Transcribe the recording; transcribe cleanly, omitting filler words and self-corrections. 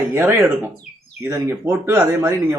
இறை எடுக்கும். இதை நீங்கள் போட்டு அதே மாதிரி நீங்கள்.